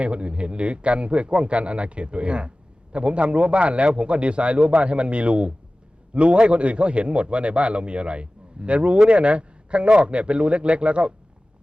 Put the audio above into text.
ให้คนอื่นเห็น หรือกันเพื่อป้องกันอาณาเขตตัวเอง ถ้าผมทำรั้วบ้านแล้วผมก็ดีไซน์รั้วบ้านให้มันมีรู รูให้คนอื่นเขาเห็นหมดว่าในบ้านเรามีอะไร แต่รูเนี่ยนะข้างนอกเนี่ยเป็นรูเล็ก ๆ แล้วก็